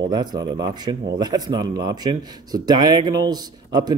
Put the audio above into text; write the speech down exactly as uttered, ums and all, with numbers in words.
Well, that's not an option. Well, that's not an option. So diagonals up and